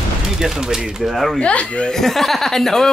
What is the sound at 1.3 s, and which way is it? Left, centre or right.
Speech, left.